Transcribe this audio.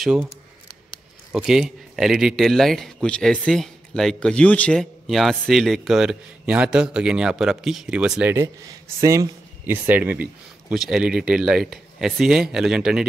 Show. Okay, LED tail light कुछ ऐसे like huge है यहाँ से लेकर यहाँ तक। अगेन यहाँ पर आपकी रिवर्स लाइट है। सेम इस साइड में भी कुछ LED tail light ऐसी है, हेलोजन टर्निंग।